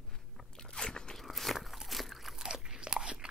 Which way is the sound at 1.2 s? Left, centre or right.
Centre.